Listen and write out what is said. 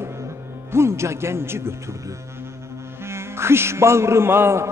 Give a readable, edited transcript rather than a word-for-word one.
Bunca genci götürdü. Kış bağrıma.